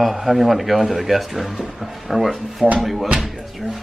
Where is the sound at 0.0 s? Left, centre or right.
Centre.